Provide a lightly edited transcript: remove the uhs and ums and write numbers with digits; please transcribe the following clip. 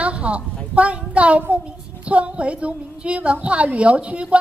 好，欢迎到牧民新村回族民居文化旅游区观。